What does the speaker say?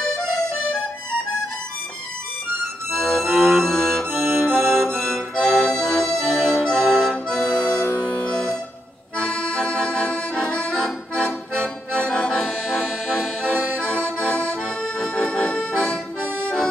(no speech)